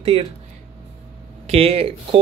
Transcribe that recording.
Que